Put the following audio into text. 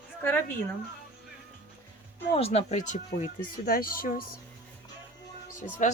З карабіном. Можна причепити сюди щось. Щось.